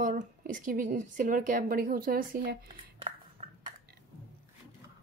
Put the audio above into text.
और इसकी भी सिल्वर कैप बड़ी खूबसूरत सी है।